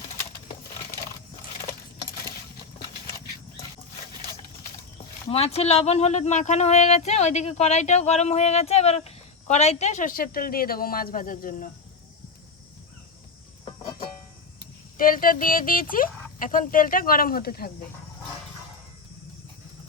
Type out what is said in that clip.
মাছে লবণ হলুদ মাখানো হয়ে গেছে, ওইদিকে কড়াইটাও গরম হয়ে গেছে। এবার কড়াইতে সর্ষের তেল দিয়ে দেবো মাছ ভাজার জন্য। তেলটা দিয়ে দিয়েছি, এখন তেলটা গরম হতে থাকবে।